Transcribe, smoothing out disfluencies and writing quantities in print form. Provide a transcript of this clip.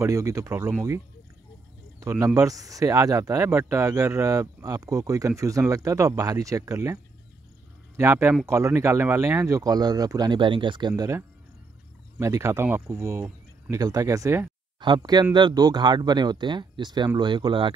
बड़ी होगी तो प्रॉब्लम होगी। तो नंबर से आ जाता है, बट अगर आपको कोई कंफ्यूजन लगता है तो आप बाहर ही चेक कर लें। यहाँ पे हम कॉलर निकालने वाले हैं, जो कॉलर पुरानी बैरिंग का इसके अंदर है। मैं दिखाता हूँ आपको वो निकलता कैसे है। हब के अंदर दो घाट बने होते हैं जिस पे हम लोहे को लगा।